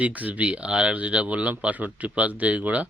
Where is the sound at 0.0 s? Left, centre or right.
Centre.